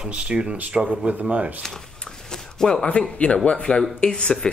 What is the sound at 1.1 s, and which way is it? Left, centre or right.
Speech, right.